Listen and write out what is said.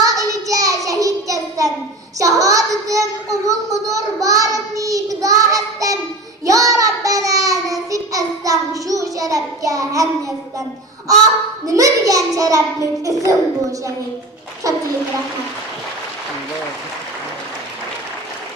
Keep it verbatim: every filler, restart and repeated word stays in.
Ilice şehit kessem, şehadetim kabul mudur barımni fida etsem, Ya Rabbena nasip etsem şu şerefke hem yetsem. Ah, nima degan sharafli ism bu şehit. Ko'pchilik rahmat.